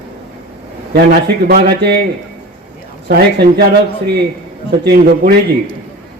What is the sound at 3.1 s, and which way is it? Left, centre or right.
Speech, right.